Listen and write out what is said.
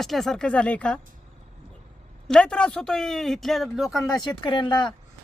असल्यासारखं झालंय का? लय त्रास होतोय इथल्या लोकांना, शेतकऱ्यांना.